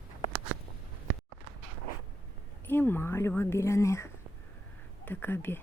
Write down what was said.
І мальва біля них. Така.